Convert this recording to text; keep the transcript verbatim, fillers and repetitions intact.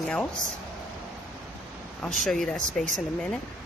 Else. I'll show you that space in a minute.